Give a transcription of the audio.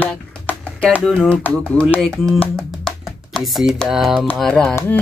කැඩුණු කුකුලෙක් කිසිදා මරන්න.